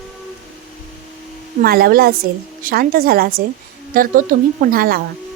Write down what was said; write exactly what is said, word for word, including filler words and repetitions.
मालावला असेल, शांत झाला असेल तर तो तुम्ही पुन्हा लावा.